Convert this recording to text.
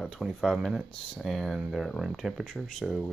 About 25 minutes, and they're at room temperature, so we